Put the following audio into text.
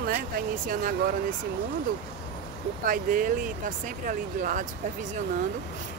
Né? Está iniciando agora nesse mundo, o pai dele está sempre ali de lado, supervisionando.